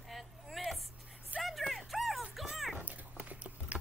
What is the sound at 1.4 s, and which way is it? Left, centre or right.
Music, centre.